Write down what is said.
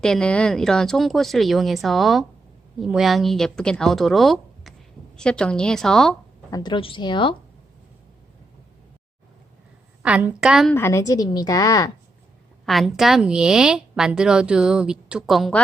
때는 이런 송곳을 이용해서 이 모양이 예쁘게 나오도록 시접 정리해서 만들어주세요. 안감 바느질입니다. 안감 위에 만들어둔 윗뚜껑과